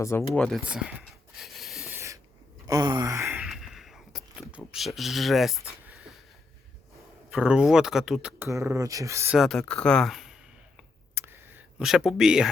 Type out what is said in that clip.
Заводиться. Ой, тут вообще жесть. Проводка тут, короче, вся така. Ну, ще побігає.